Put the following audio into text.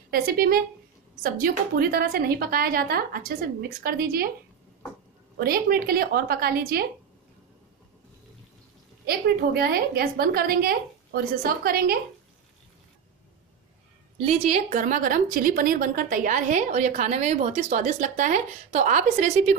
Recipe में सब्जियों को पूरी तरह से नहीं पकाया जाता। अच्छे से मिक्स कर दीजिए और 1 मिनट के लिए और पका लीजिए। 1 मिनट हो गया है, गैस बंद कर देंगे और इसे सर्व करेंगे। लीजिए, गर्मा गर्म चिली पनीर बनकर तैयार है और ये खाने में भी बहुत ही स्वादिष्ट लगता है। तो आप इस रेसिपी को